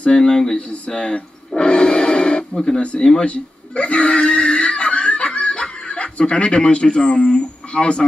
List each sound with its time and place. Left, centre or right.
0.1 s speech: centre
0.6 s speech: left
2.5 s speech: centre
3.3 s a sound: left
7.2 s speech: left